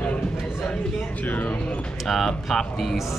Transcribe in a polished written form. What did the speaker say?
2. Pop the